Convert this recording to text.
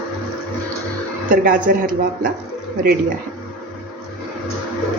तर गाजर हलवा आपला रेडी आहे.